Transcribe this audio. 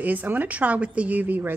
Is I'm going to try with the UV resin.